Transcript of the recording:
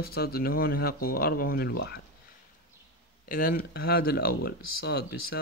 نفترض إنه هون ها قوة 4 هون الواحد. إذا هذا الأول صاد بيساوي.